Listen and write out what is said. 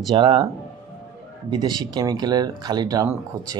যারা বিদেশি কেমিক্যালের খালি ড্রাম খুঁজছে।